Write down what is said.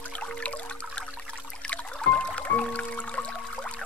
(no speech)